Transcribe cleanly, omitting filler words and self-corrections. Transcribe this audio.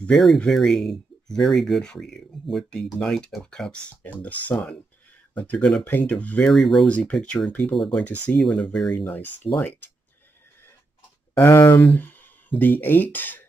Very, very, very good for you with the Knight of Cups and the Sun. Like they're going to paint a very rosy picture and people are going to see you in a very nice light. The Eight